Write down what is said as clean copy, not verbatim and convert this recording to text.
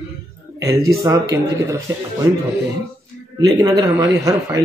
LG साहब केंद्र की तरफ से अपॉइंट होते हैं, लेकिन अगर हमारी हर फाइल।